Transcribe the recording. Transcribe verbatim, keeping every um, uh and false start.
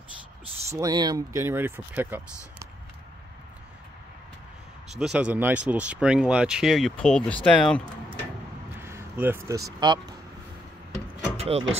Slam, getting ready for pickups. So this has a nice little spring latch here. You pull this down, lift this up, pull this.